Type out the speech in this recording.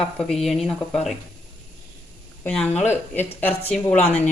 കപ്പ ബിരിയാണി എന്നൊക്കെ പറയും. അപ്പോൾ ഞങ്ങൾ ഇറച്ചിയും പൂളാന്ന് തന്നെ.